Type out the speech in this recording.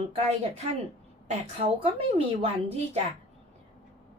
ไกลจากท่านแต่เขาก็ไม่มีวันที่จะ